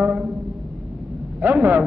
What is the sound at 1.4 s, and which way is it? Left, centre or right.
Speech, right.